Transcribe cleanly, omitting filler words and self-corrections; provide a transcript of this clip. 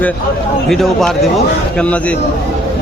Video উপহার দেবো, কেননা যে।